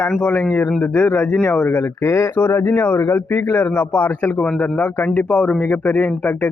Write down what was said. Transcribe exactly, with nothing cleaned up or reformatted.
Fan following இருந்தது ரஜினி அவர்களுக்கு. So Rajini அவர்கள் பீக்கில் இருந்தப்போ அரசியலுக்கு வந்திருந்தா கண்டிப்பாக ஒரு மிகப்பெரிய இம்பாக்டை.